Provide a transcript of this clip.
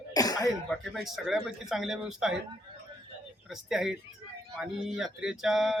आहे बाकीपैकी सगळ्यापैकी चांगल्या व्यवस्था आहेत, रस्ते आहेत, पाणी यात्रेच्या.